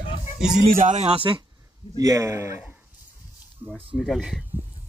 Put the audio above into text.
Easily जा रहे हैं यहाँ से। ये बस निकल गए।